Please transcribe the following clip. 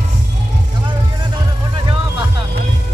તમારો વિડીયો ના ફોટો જવાબ.